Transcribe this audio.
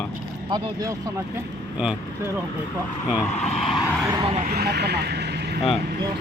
ಅದು ದೇವಸ್ಥಾನಕ್ಕೆ ಸೇರಿ ಹೋಗಬೇಕು. ತಿರುಮಲ ತಿಮ್ಮಪ್ಪನ.